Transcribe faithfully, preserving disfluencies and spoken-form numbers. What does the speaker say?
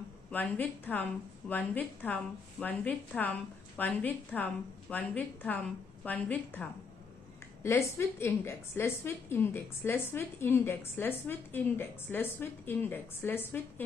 One with thumb, one with thumb, one with thumb, one with thumb, one with thumb, one with thumb. Less with index, less with index, less with index, less with index, less with index, less with.